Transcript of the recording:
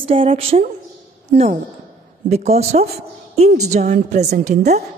Direction? No, because of hinge joint present in the